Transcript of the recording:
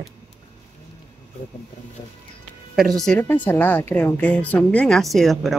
Pero eso sirve para ensalada, creo, aunque son bien ácidos, pero